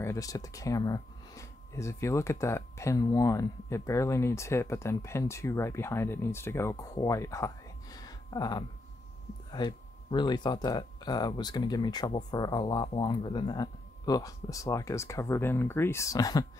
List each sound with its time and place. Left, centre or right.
0.0 s speech: centre